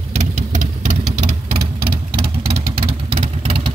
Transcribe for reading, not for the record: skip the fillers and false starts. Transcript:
(no speech)